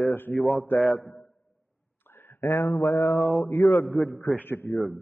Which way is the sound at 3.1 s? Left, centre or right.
Centre.